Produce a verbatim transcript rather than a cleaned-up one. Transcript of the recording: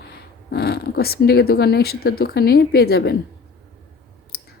কসমেটিকের দোকানে, সুতার দোকানে পেয়ে যাবেন।